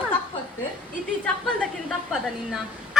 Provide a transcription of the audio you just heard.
ತಪ್ಪತ್ತು ಇತಿ ಚಪ್ಪಲ್ ದಕ್ಕಿನ ತಪ್ಪದ ನಿನ್ನ.